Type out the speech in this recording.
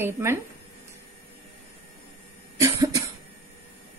Statement.